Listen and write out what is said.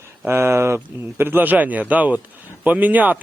Предложення, да, от, поміняти.